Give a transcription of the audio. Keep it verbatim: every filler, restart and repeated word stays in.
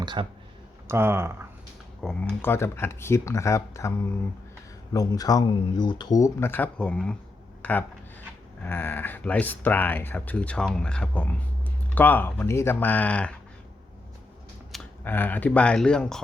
ครับ ก็ ผมก็จะอัดคลิปนะครับทำ ลงช่อง YouTube นะครับผมครับ ไลฟ์สไตล์ครับชื่อช่องนะครับผม ก็วันนี้จะมา อธิบายเรื่อง